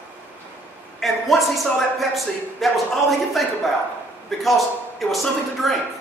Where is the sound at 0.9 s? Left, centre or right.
Centre.